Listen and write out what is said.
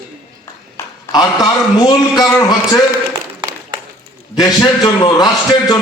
আর তার মূল কারণ হচ্ছে দেশের জন্য, রাষ্ট্রের জন্য।